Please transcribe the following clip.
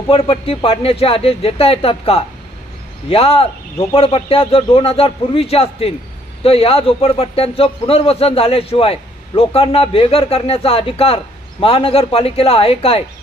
झोपडपट्टी पाडण्याचे आदेश देता येतात का? या झोपडपट्ट्या जर 2000 पूर्वीच्या असतील तर या झोपडपट्ट्यांचं पुनर्वसन झाल्याशिवाय लोकांना बेघर करण्याचा अधिकार महानगरपालिकेला आहे काय?